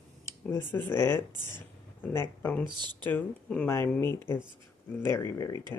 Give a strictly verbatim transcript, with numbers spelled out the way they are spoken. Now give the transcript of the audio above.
This is it. Neck bone stew. My meat is very, very tender.